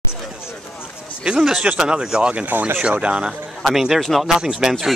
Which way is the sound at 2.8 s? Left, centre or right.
Right.